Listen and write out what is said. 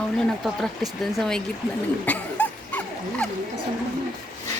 Ano, nagpa-practice doon sa may gitna ng.